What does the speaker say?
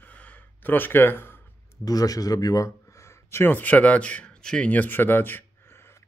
Troszkę dużo się zrobiła. Czy ją sprzedać, czy jej nie sprzedać?